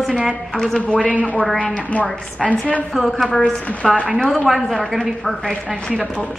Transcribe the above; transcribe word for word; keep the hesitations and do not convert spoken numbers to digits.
In it. I was avoiding ordering more expensive pillow covers, but I know the ones that are gonna be perfect and I just need to pull the